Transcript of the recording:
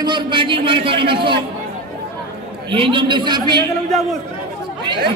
Mor Baji wala ko Amar Sow. Yéen ñoom de Safi.